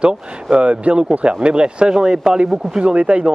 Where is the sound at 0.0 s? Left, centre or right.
Right.